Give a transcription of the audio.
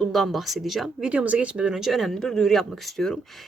Bundan bahsedeceğim. Videomuza geçmeden önce önemli bir duyuru yapmak istiyorum.